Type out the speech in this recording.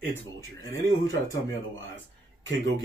It's Vulture. And anyone who tries to tell me otherwise can go get.